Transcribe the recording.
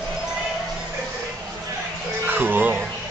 Cool.